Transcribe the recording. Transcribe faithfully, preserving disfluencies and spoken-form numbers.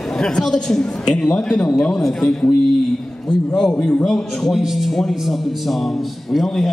Tell the truth. In London alone, I think we We wrote we wrote at least twenty something songs. We only had.